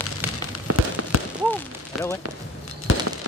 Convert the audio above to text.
Ở đâu ấy?